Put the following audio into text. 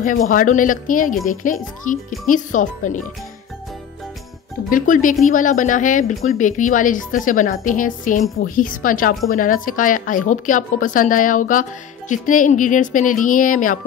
है वो हार्ड होने लगती हैं। ये देख लें इसकी कितनी सॉफ्ट बनी है। तो बिल्कुल बेकरी वाला बना है, बिल्कुल बेकरी वाले जिस तरह से बनाते हैं सेम वही स्पंज आपको बनाना सिखाया। I hope कि आपको पसंद आया होगा। जितने इंग्रेडिएंट्स मैंने लिए हैं मैं आपको